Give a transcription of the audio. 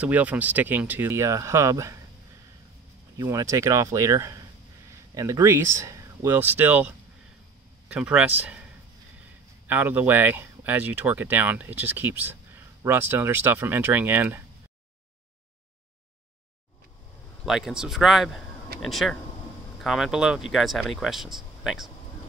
The wheel from sticking to the hub. You want to take it off later. And the grease will still compress out of the way as you torque it down. It just keeps rust and other stuff from entering in. Like and subscribe and share. Comment below if you guys have any questions. Thanks.